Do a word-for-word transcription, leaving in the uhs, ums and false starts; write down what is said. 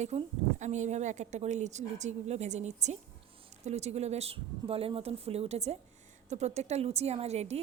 দেখুন, আমি এইভাবে এক একটা করে লুচি লুচিগুলো ভেজে নিচ্ছি। তো লুচিগুলো বেশ বলের মতন ফুলে উঠেছে। তো প্রত্যেকটা লুচি আমার রেডি।